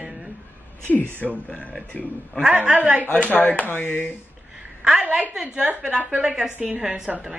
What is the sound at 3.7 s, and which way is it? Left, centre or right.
Speech, left.